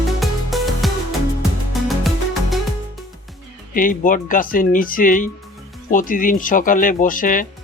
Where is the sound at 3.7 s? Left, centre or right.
Left.